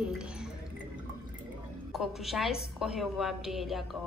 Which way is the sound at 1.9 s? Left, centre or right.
Centre.